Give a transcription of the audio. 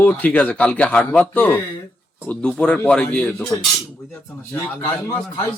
ঠিক আছে, কালকে হাটবার তো, ও দুপুরের পরে গিয়ে দোকান খুলবে।